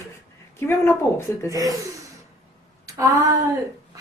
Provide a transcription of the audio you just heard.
김영란법 없을 때잖아. 아.